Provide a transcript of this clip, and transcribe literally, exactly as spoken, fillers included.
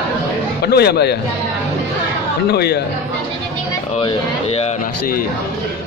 Penuh ya, Mbak ya? Penuh ya. Oh ya, ya nasi.